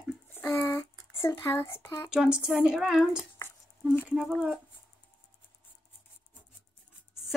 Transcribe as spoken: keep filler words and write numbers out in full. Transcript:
Uh, some palace pets. Do you want to turn it around and we can have a look?